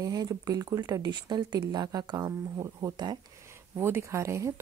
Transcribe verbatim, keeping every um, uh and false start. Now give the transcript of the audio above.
हैं जो बिल्कुल ट्रेडिशनल तिल्ला का काम हो, होता है वो दिखा रहे हैं।